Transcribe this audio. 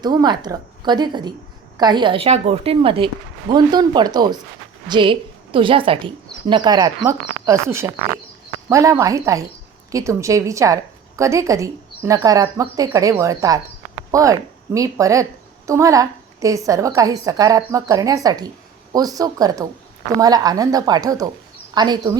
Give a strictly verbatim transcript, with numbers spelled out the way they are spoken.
तू मात्र कधीकधी काही अशा गोष्टींमध्ये गुंतून पडतोस जे तुझ्यासाठी नकारात्मक असू शकते. मला माहीत आहे की तुमचे विचार कधीकधी नकारात्मकतेकडे वळतात, पण मी परत तुम्हाला ते सर्व काही सकारात्मक करण्यासाठी उत्सुक करतो, तुम्हाला आनंद पाठवतो आणि तुम्ही.